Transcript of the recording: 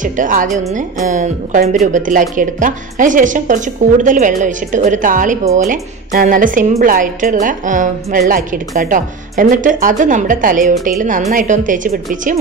വെച്ചിട്ട് ആദ്യം ഒന്ന് കുഴമ്പ് രൂപത്തിലാക്കി എടുക്കുക. അതിനുശേഷം കുറച്ച് കൂടുതൽ വെള്ളം ഒഴിച്ചിട്ട് ഒരു താളി പോലെ നല്ല സിമ്പിളായിട്ടുള്ള വെള്ളമാക്കി എടുക്കുക കേട്ടോ. എന്നിട്ട് അത് നമ്മുടെ തലയോട്ടിയിൽ നന്നായിട്ടൊന്ന് തേച്ച് പിടിപ്പിച്ച്.